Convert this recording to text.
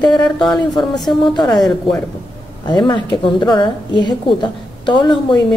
Integrar toda la información motora del cuerpo, además que controla y ejecuta todos los movimientos.